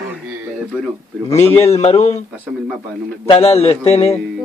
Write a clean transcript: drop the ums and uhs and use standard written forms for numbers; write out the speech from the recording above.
Bueno, pero Miguel Marum, pasame el mapa. No me, Talal Lestene.